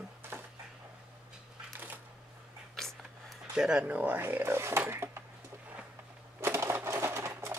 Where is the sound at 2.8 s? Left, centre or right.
Centre.